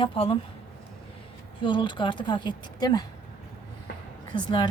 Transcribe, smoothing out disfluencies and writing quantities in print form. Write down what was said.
Yapalım. Yorulduk artık, hak ettik değil mi? Kızlar.